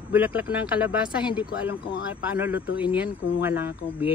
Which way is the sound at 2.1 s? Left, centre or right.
Centre.